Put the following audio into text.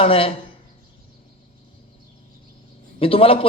आहे. मी तुम्हाला.